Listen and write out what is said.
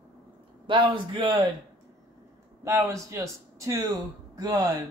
That was good. That was just too good.